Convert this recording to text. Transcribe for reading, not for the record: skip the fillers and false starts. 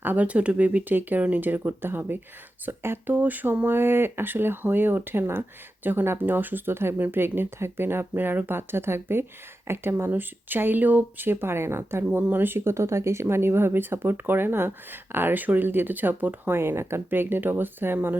আবার ছোট baby take কেয়ারও নিজের করতে হবে। সো এত সময় আসলে হয়ে ওঠে না। যখন আপনি অসুস্থ থাকবেন, প্রেগনেন্ট থাকবেন, আপনার আরও বাচ্চা থাকবে, একটা মানুষ চাইলেও সে পারে না। তার মন মানসিকতাও তাকে মানে এভাবে সাপোর্ট করে না, আর শরীর দিয়ে তো সাপোর্ট হয় না। কারণ প্রেগনেন্ট অবস্থায় মানুষ।